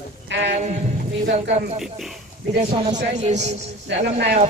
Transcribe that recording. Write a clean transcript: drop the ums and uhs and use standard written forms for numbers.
And we welcome Vijay Sonam sir. He is the alumni of